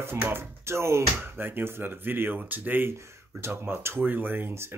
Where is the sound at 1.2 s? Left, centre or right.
Right.